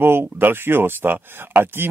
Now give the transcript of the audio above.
Dalšího hosta a tím.